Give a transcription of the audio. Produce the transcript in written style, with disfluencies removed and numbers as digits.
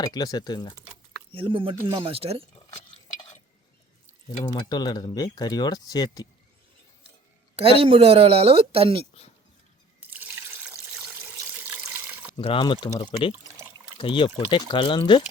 அரை கிலோ சேர்த்துக்குங்க. எலும்பு மட்டும்தான் மாஸ்டர்? எலும்பு மட்டும் இல்லை தம்பி, கறியோடு சேர்த்தி. கறி முழுவ அளவு தண்ணி. கிராமத்து முறைப்படி கையை போட்டு கலந்து.